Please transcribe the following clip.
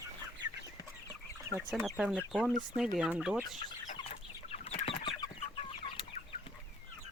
А це, напевне, помісний віандот.